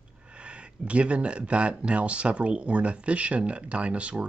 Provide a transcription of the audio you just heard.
Given that now several ornithischian dinosaur